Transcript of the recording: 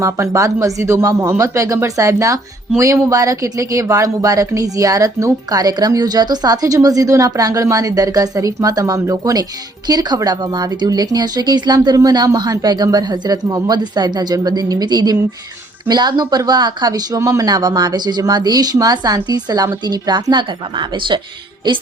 સમાપન બાદ મસ્જિદોમાં મોહમ્મદ પૈગંબર સાહેબના મુએ મુબારક એટલે કે વાળ મુબારકની ઝિયારતનો કાર્યક્રમ યોજાતો. સાથે જ મસ્જિદોના પ્રાંગણમાં અને દરગાહ શરીફમાં તમામ લોકોને ખીર ખવડાવવામાં આવી હતી. ઉલ્લેખનીય છે કે ઇસ્લામ ધર્મના મહાન પૈગંબર હઝરત મોહમ્મદ સાહેબના જન્મદિન નિમિત્તે ઈદ મિલાદનો પર્વ આખા વિશ્વમાં મનાવવામાં આવે છે, જેમાં દેશમાં શાંતિ સલામતીની પ્રાર્થના કરવામાં આવે છે.